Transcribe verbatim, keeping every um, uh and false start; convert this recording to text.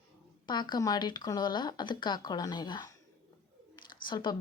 ಪಾಕ ಮಾಡಿಟ್ಕೊಂಡವಲ್ಲ, ಅದಕ್ಕೆ ಹಾಕ್ಕೊಳ್ಳೋಣ ಈಗ ಸ್ವಲ್ಪ.